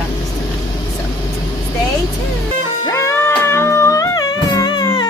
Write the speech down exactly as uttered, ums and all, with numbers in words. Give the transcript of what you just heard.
Baptist tonight. So stay tuned.